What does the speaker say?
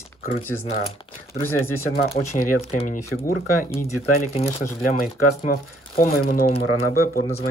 Крутизна. Друзья, здесь одна очень редкая мини-фигурка и детали, конечно же, для моих кастомов по моему новому ранобэ под названием.